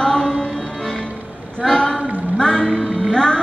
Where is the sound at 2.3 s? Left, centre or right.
Left.